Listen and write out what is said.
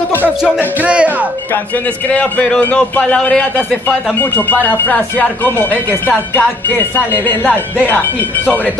Canciones crea. Canciones crea, pero no palabrea. Te hace falta mucho para frasear como el que está acá, que sale de la aldea. Y sobre todo.